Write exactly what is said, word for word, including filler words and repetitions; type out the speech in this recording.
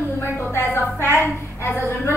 Movement होता है, as a fan, as a general.